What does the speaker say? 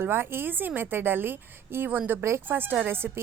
ಅಲ್ವಾ, ಈಸಿ ಮೆಥಡಲ್ಲಿ ಈ ಒಂದು ಬ್ರೇಕ್ಫಾಸ್ಟ್ ರೆಸಿಪಿ.